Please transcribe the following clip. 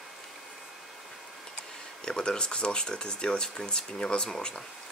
Я бы даже сказал, что это сделать в принципе невозможно.